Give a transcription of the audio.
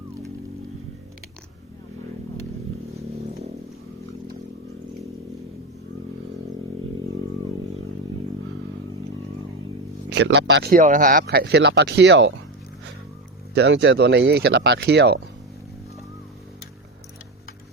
เคล็ดลับปลาเขี้ยวนะครับเคล็ดลับปลาเขี้ยว จะต้องเจอตัวนี้เคล็ดลับปลาเขี้ยว